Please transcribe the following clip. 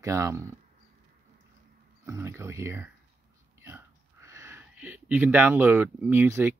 I'm going to go here. Yeah. You can download music.